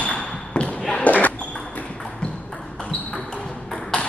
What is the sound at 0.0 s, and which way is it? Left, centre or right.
Basketball bounce, left.